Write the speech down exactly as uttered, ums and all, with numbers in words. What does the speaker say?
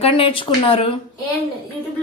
ఎక్కడ నేర్చుకున్నారు? ఏం యూట్యూబ్.